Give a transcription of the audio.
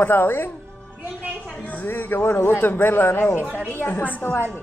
¿Ha estado bien? Bien, gracias a Dios. Sí, qué bueno, gusto en verla de nuevo. Quesadilla, ¿cuánto vale?